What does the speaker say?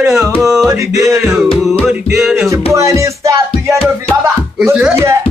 O, ó di gbére o, ó di gbére o. Ṣùgbọ́n ẹni start to yẹ ló fi lábà. Ó ti yẹ.